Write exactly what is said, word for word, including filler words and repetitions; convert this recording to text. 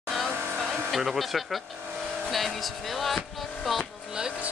Nou, fijn. Wil je nog wat zeggen? Nee, niet zoveel eigenlijk. Behalve dat het leuk is.